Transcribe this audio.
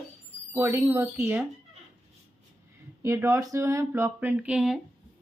Coding work किया है। ये डॉट्स जो हैं ब्लॉक प्रिंट के हैं।